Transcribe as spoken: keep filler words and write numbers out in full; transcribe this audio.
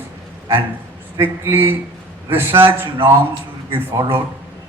And strictly research norms will be followed.